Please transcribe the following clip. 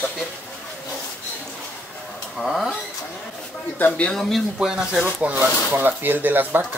Piel. Ajá. Y también lo mismo pueden hacerlo con la piel de las vacas.